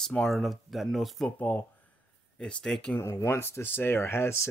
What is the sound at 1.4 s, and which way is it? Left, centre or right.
Speech, left.